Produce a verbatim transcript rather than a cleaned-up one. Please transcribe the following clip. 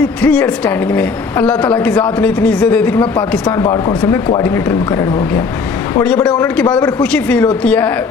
Three year standing में अल्लाह ताला की ज़ात ने इतनी इज़्ज़त दे दी कि मैं पाकिस्तान बार कौंसिल में कोऑर्डिनेटर मुकर्रर हो गया और ये बड़े ऑनर की बात, बड़ी खुशी फील होती है।